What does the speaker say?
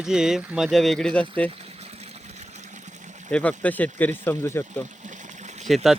मजा वेगळीच असते, हे फक्त शेतकरीच समजू शकतो. शेतात.